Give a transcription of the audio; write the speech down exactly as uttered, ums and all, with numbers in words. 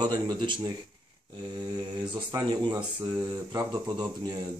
Badań medycznych zostanie u nas prawdopodobnie.